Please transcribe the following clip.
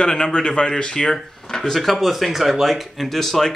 Got a number of dividers here. There's a couple of things I like and dislike.